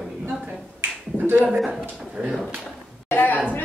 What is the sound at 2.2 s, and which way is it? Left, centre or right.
Speech, centre.